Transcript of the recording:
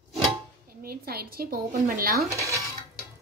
10 minutes ஆகிடுச்சு. இப்போ open பண்ணலாம்.